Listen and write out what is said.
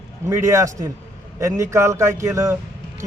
media असतील, यांनी काल काय केलं की